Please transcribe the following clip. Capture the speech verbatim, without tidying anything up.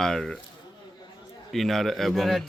আর inner এবং।